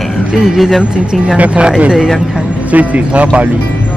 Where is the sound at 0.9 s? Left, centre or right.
Right.